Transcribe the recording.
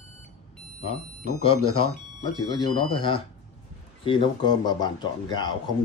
Đó, nấu cơm vậy thôi, nó chỉ có nhiêu đó thôi ha. Khi nấu cơm mà bạn chọn gạo không.